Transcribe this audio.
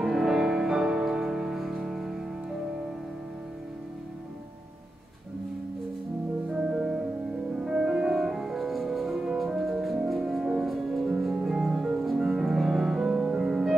(no speech)